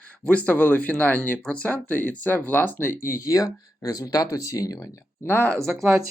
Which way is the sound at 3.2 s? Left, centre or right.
Left.